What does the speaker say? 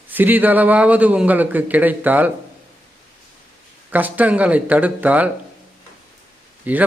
சிறிதளவாவது உங்களுக்கு கிடைத்தால், கஷ்டங்களை தடுத்தால்.